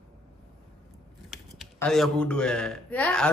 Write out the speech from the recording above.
Adigaa kugu dhawaa. Yeah.